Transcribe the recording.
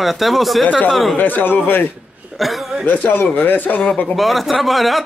Até você, tartaruga. Veste a luva aí. Veste a luva pra comprar. Bora trabalhar,